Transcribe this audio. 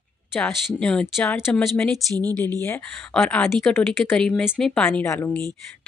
4 चम्मच मैंने चीनी ले ली है और आधी कटोरी के करीब मैं इसमें पानी डालूंगी।